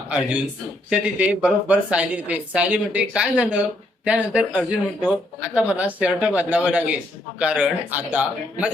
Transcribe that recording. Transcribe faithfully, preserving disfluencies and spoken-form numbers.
अर्जुन. त्या तिथे बरोबर सायली येते. सायली म्हणते, काय झालं? त्यानंतर अर्जुन म्हणतो, आता मला शर्ट बदलावं लागेल, कारण आता माझ्या.